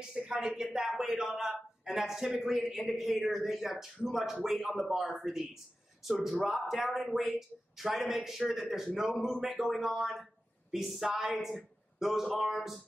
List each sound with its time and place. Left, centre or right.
0.1 s speech: right
0.4 s speech: centre